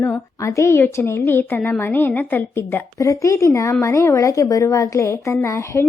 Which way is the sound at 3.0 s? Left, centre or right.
Left.